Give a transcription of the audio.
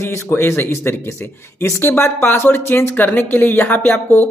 इसको ऐसे इस तरीके से। इसके बाद पासवर्ड चेंज करने के लिए यहाँ पे आपको